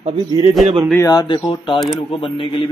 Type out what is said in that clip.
अभी धीरे धीरे बन रही है यार। देखो टार्जन को बनने के लिए।